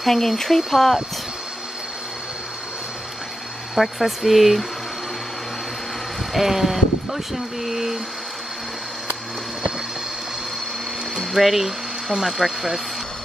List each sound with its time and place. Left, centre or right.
0.0 s speech: centre
3.7 s speech: centre
6.3 s speech: centre
11.1 s speech: centre